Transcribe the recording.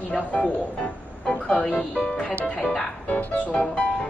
你的火不可以开得太大，说。